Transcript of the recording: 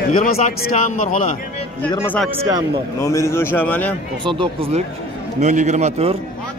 28 kam bor xola. 28 kam bor. Nomeringiz o'sha ham? 99lik 024.